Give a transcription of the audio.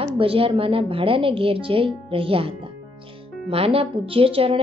બજારમાંના ભાડાને ઘેર જઈ રહ્યા હતા. માના પૂજ્ય ચરણે.